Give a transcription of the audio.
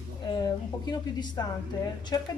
Un pochino più distante, cerca.